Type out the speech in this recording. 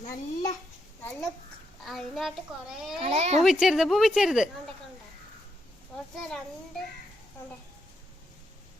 നല്ല നല്ല അതിനകത്ത് കൊറേ. പൂവിച്ചരുത്, പൂവിച്ചരുത്. കണ്ട കണ്ട കുറച്ച് രണ്ട് ഉണ്ട്.